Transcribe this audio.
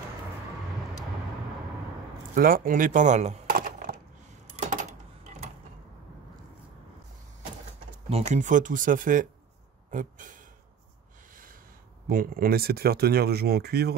Là, on est pas mal. Donc une fois tout ça fait, hop. Bon, on essaie de faire tenir le joint en cuivre.